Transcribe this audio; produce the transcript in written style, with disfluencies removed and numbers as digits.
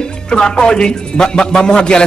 Que me apoyen. Vamos aquí a la